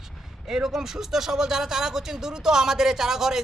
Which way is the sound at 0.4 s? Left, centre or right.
Centre.